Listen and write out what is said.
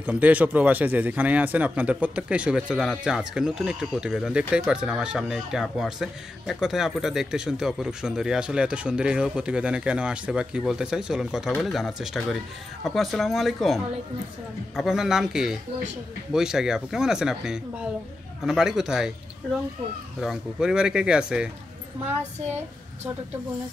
দেশ ও প্রবাসে যে যেখানেই আছেন আপনাদের প্রত্যেককেই শুভেচ্ছা জানাচ্ছে আজকে নতুন একটি প্রতিবেদন। দেখতেই পারছেন আমার সামনে একটি আপু আসছে। এক কথায় আপুটা দেখতে শুনতে অপরূপ সুন্দরী। আসলে এত সুন্দরী হয়েও প্রতিবেদনে কেন আসছে বা কি বলতে চাই, চলুন কথা বলে জানার চেষ্টা করি। আপু আসসালামু আলাইকুম। ওয়ালাইকুম আসসালাম। আপু আপনার নাম কি? বৈশাখী। বৈশাখী আপু, কেমন আছেন আপনি? ভালো। আপনার বাড়ি কোথায়? রংপুর। রংপুর। পরিবারে কে কে আছে? মা আছে, ছোট একটা বোন।